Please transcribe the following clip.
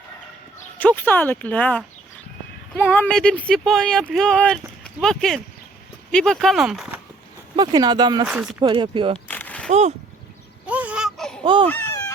Çok sağlıklı ha. Muhammed'im spor yapıyor. Bakın. Bir bakalım. Bakın adam nasıl spor yapıyor. Oh. Oh.